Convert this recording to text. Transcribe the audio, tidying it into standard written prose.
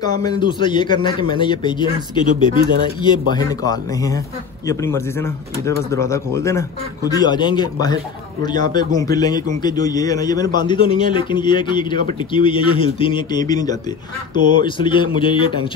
काम मैंने दूसरा ये करना है कि मैंने ये पेजियंस के जो बेबीज़ हैं ना ये बाहर निकालने हैं। ये अपनी मर्ज़ी से ना इधर बस दरवाज़ा खोल देना, खुद ही आ जाएंगे बाहर और यहाँ पे घूम फिर लेंगे। क्योंकि जो ये है ना ये मैंने बांधी तो नहीं है, लेकिन ये है कि एक जगह पे टिकी हुई है, ये हिलती नहीं है, कहीं भी नहीं जाती, तो इसलिए मुझे ये टेंशन।